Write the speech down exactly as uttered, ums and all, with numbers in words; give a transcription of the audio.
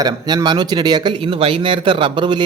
ഞാൻ മനോജ് നെടിയാക്കൽ. ഇന്ന് വൈകുന്നേരത്തെ റബ്ബർ വില.